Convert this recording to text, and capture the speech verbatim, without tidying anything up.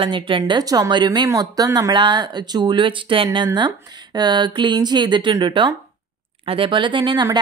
കളഞ്ഞിട്ടുണ്ട്. ചുമരുമേ മൊത്തം നമ്മൾ ആ ചൂല് വെച്ചിട്ട് തന്നെ ഒന്ന് ക്ലീൻ ചെയ്തിട്ടുണ്ട് കേട്ടോ. അതേപോലെ തന്നെ നമ്മുടെ